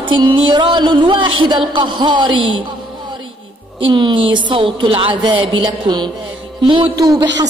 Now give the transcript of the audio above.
النيران الواحد القهار. إني صوت العذاب لكم، موتوا.